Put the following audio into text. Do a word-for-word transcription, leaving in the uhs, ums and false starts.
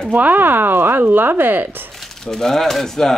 Wow, I love it. So that is that.